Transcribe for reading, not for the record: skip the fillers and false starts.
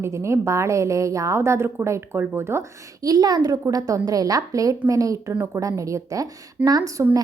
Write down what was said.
ಬಾಳೆ ಎಲೆ ಯಾವುದಾದ್ರೂ ಕೂಡ ಇಟ್ಕೊಳ್ಬೋದು, ಇಲ್ಲ ಅಂದರೂ ಕೂಡ ತೊಂದರೆ ಇಲ್ಲ, ಪ್ಲೇಟ್ ಮೇಲೆ ಇಟ್ಟರೂ ಕೂಡ ನಡೆಯುತ್ತೆ. ನಾನು ಸುಮ್ಮನೆ.